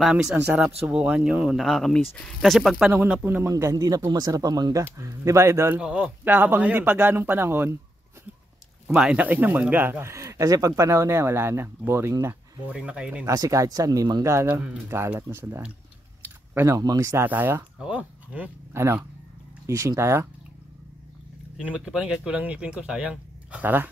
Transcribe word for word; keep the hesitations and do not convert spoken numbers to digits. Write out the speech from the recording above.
Promise, ang sarap, subukan nyo. Nakakamiss. Kasi pag panahon na po ng mangga, hindi na po masarap ang mangga. Mm. Di ba, Idol? Oo. Kaya habang hindi pa ganong panahon, kumain na kayo ng mangga. Kasi pag panahon na yan, wala na. Boring na. Boring na kainin. Kasi kahit saan may mangga, no? Mm. Kalat na sa daan. Ano, mangisda tayo? Oo. Hmm? Ano? Fishing tayo? Sinimot ko pa rin kahit kulang ngipin ko, sayang. Tara.